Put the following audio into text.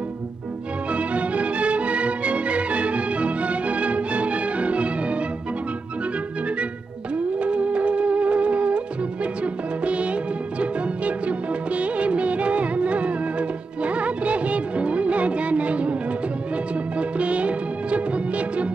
यूं छुप छुप के चुप के चुप के मेरा आना, याद रहे भूल न जाना। यूं छुप छुप के चुप के चुप।